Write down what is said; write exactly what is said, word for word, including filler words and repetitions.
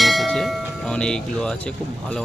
এসেছে, যেমন এইগুলো আছে, খুব ভালো।